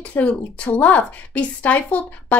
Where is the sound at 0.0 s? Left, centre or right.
Left.